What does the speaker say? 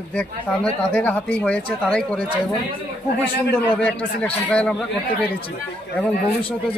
তাদের হাতেই হয়েছে, তারাই করেছে এবং খুবই সুন্দরভাবে একটা সিলেকশন ট্রায়াল আমরা করতে পেরেছি এবং ভবিষ্যতে।